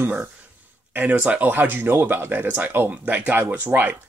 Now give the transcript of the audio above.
And it was like, oh, how'd you know about that? It's like, oh, that guy was right.